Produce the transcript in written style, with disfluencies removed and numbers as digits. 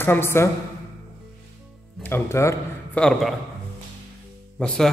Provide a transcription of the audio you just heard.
5 أمتار في 4. مساحة.